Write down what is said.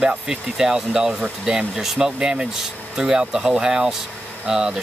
About $50,000 worth of damage. There's smoke damage throughout the whole house. There's